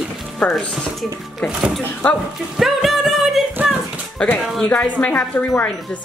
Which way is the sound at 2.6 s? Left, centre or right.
Centre.